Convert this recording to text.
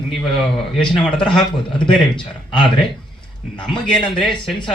ನೀವು ಯೋಚನೆ ಮಾಡೋ ಥರ ಹಾಕ್ಬೋದು, ಅದು ಬೇರೆ ವಿಚಾರ. ಆದರೆ ನಮಗೇನಂದ್ರೆ ಸೆನ್ಸಾರ್.